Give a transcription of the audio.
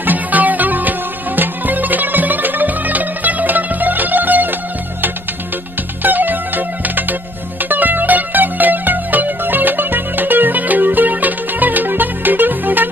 (no speech)